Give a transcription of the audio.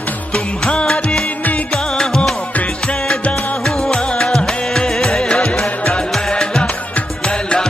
तुम्हारी निगाहों पे शैदा हुआ है।